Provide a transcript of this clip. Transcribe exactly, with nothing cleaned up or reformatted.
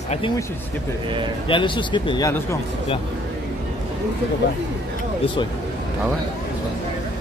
I think we should skip it. Yeah. Yeah, let's just skip it. Yeah, let's go. Yeah. Let's go back. This way. All right.